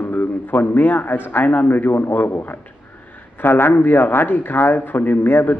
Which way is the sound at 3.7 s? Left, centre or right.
Left.